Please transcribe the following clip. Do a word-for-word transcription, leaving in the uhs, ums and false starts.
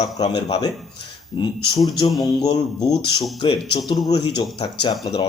পরাক্রমের ভাবে। সূর্য, মঙ্গল, বুধ, শুক্রের চতুর্গ্রহী যোগ থাকছে আপনাদের।